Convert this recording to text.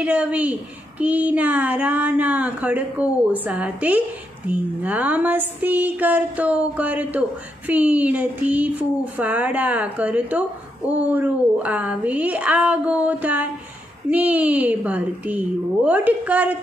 રવે કિનારાના ખડકો સાથે ધીંગા મસ્તી કરતો કરતો, ફીણથી ફૂફાડા કરતો, ઓરો આવે આગો થાય ને ભરતી ઓઢ કરતો.